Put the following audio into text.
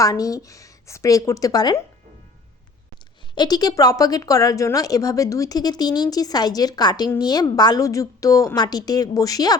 পানি স্প্রে করতে পারেন। এটিকে প্রপাগেট করার জন্য এভাবে 2 থেকে 3 ইঞ্চি সাইজের কাটিং নিয়ে বালুযুক্ত মাটিতে বসিয়ে।